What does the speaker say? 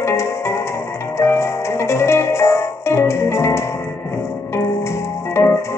(no speech)